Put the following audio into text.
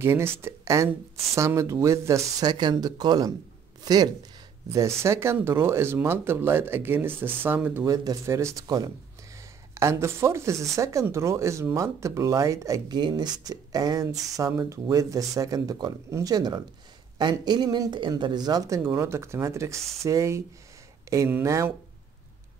Against and summed with the second column. Third, the second row is multiplied against the summed with the first column. And the fourth, the second row is multiplied against and summed with the second column. In general, an element in the resulting product matrix, say in now.